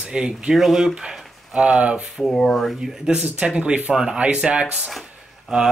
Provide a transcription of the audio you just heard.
A gear loop for you. This is technically for an ice axe.